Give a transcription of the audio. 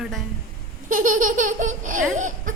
എവിടെ?